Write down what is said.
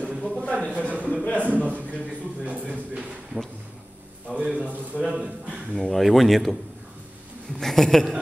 Клопотання, хай заходить преса, у нас відкритий суд, в принципі. Можно? А ви у нас розпорядник? Ну, а его нету.